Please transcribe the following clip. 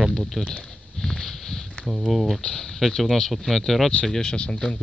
Работают. Вот. Кстати, у нас вот на этой рации я сейчас антенку.